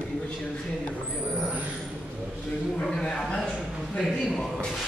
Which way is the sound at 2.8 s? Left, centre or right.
Centre.